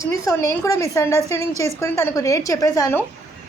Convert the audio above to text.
So నేను కూడా misunderstanding చేసుకుని తనకు రేట్ చెప్పేశాను.